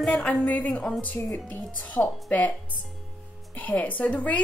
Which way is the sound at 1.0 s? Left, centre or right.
Left.